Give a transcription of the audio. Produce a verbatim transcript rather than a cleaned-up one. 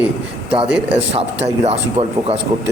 তাদের সাপ্তাহিক রাশিফল প্রকাশ করতে।